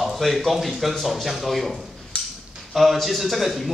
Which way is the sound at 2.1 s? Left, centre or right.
Left.